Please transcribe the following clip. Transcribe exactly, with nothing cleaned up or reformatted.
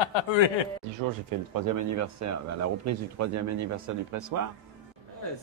Oui. Dix jours, j'ai fait le troisième anniversaire, la reprise du troisième anniversaire du Pressoir.